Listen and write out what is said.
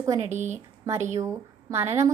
కొనిడి మరియు మననము.